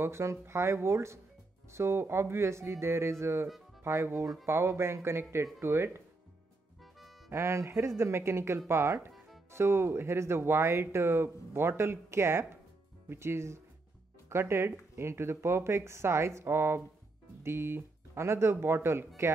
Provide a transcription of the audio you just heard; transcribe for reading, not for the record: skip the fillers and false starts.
Works on 5 volts, so obviously there is a 5-volt power bank connected to it. And here is the mechanical part. So here is the white bottle cap, which is cutted into the perfect size of the another bottle cap.